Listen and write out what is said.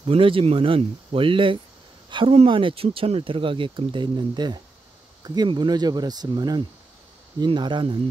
무너지면은 원래 하루 만에 춘천을 들어가게끔 돼 있는데 그게 무너져 버렸으면은 이 나라는.